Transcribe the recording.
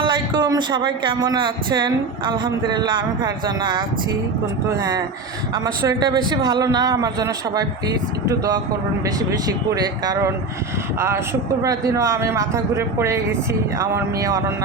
আলাইকুম, সবাই কেমন আছেন? আলহামদুলিল্লাহ, আমি ফারজানা আছি। কিন্তু হ্যাঁ, আমার শরীরটা বেশি ভালো না। আমার জন্য সবাই প্লিজ একটু দোয়া করবেন বেশি বেশি করে, কারণ শুক্রবার দিনও আমি মাথা ঘুরে পড়ে গেছি। আমার মেয়ে অনন্যা।